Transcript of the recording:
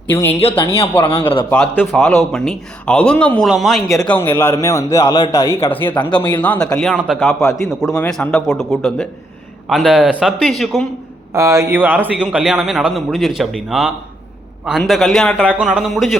இவங்க எங்கேயோ தனியாக போகிறாங்கங்கிறத பார்த்து ஃபாலோ பண்ணி அவங்க மூலமாக இங்கே இருக்கவங்க எல்லாருமே வந்து அலர்ட் ஆகி கடைசியாக தங்கமயில் தான் அந்த கல்யாணத்தை காப்பாற்றி இந்த குடும்பமே சண்டை போட்டு கூட்டு வந்து அந்த சதீஷுக்கும் இவ அரசிக்கும் கல்யாணமே நடந்து முடிஞ்சிருச்சு அப்படின்னா அந்த கல்யாண ட்ராக்கும் நடந்து முடிஞ்சிடும்.